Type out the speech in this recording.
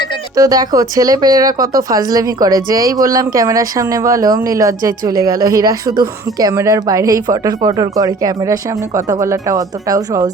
তো দেখো ছেলেপেলেরা কত ফাজলামি করে, যেই বললাম ক্যামেরার সামনে বলো অমনি লজ্জায় চলে গেল। এরা শুধু ক্যামেরার বাইরেই ফটর ফটর করে, ক্যামেরার সামনে কথা বলাটা অতটাও সহজ।